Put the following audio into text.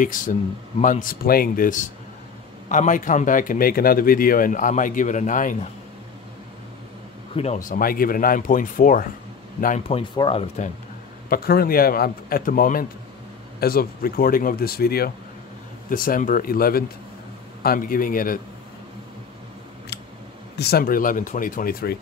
Weeks and months playing this, I might come back and make another video and I might give it a 9. Who knows? I might give it a 9.4, 9.4 out of 10. But currently, I'm at the moment, as of recording of this video, December 11th, I'm giving it a December 11th, 2023.